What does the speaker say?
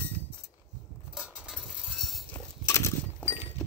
(no speech)